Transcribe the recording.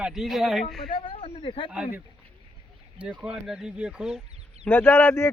કાઢી રહ્યા છે. આ દેખો, આ નદી દેખો. નજારા દેખ.